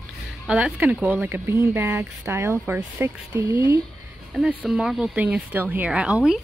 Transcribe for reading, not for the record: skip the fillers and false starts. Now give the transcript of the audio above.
Oh, that's kind of cool, like a beanbag style for 60. And this marble thing is still here. I always